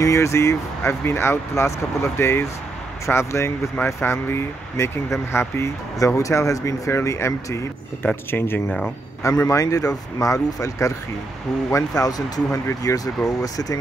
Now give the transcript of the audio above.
New Year's Eve, I've been out the last couple of days, traveling with my family, making them happy. The hotel has been fairly empty, but that's changing now. I'm reminded of Ma'ruf al-Karkhi, who 1,200 years ago was sitting